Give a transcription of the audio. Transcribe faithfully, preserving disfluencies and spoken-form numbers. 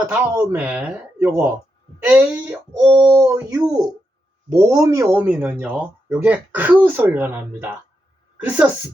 다음에 요거 A, O, U 모음이 오면은요, 요게 크 소리가 납니다. 그래서.